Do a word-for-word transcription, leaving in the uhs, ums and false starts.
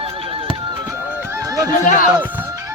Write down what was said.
খুব সুন্দর পাস।